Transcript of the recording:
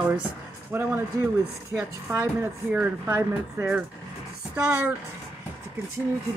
What I want to do is catch 5 minutes here and 5 minutes there to start, to continue to